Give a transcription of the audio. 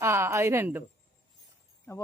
ആ, അത് രണ്ടും.